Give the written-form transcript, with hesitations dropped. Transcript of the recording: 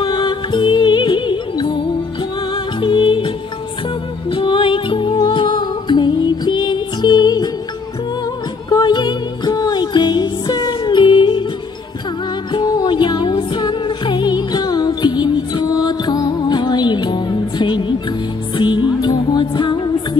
喜無掛牽，心愛歌未變遷，個個應該幾相戀，怕歌有新喜交變錯台忘情，是我醜。